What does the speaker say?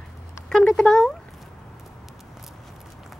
Come get the bone.